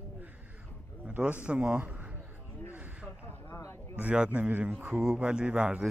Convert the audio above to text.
درسته ما زیاد نمی‌ریم کوه، ولی ورزش.